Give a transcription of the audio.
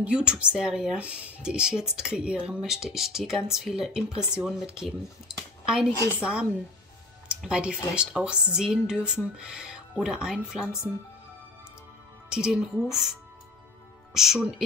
YouTube-Serie, die ich jetzt kreiere, möchte ich dir ganz viele Impressionen mitgeben. Einige Samen bei dir vielleicht auch sehen dürfen oder einpflanzen, die den Ruf schon